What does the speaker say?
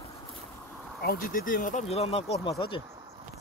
Avcı dediğin adam yılandan korkmaz hacı.